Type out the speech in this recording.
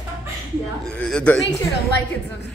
Yeah. Make sure to like and subscribe.